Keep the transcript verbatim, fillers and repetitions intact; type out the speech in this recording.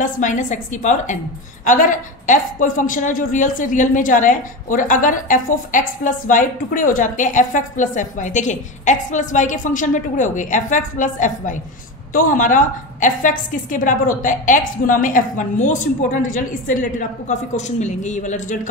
Plus minus x की power N. अगर F कोई फंक्शन है जो रियल से रियल में जा रहा है और अगर f of x plus y टुकड़े हो जाते हैं f x plus f y, देखिए x plus Y के फंक्शन में टुकड़े हो गए f x plus f y, तो हमारा एफ एक्स किसके बराबर होता है, एक्स गुना में F one. Most important result, इससे रिलेटेड आपको काफी क्वेश्चन मिलेंगे, ये वाला रिजल्ट।